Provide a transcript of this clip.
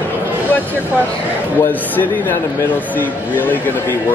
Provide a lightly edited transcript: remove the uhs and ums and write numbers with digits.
What's your question? Was sitting on a middle seat really going to be worth